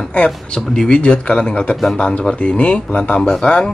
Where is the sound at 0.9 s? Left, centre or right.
Left.